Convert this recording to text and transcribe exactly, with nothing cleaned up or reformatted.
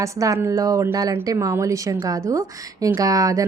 వేషధారణలో ఉండాలంటే మామూలు విషయం కాదు. ఇంకా.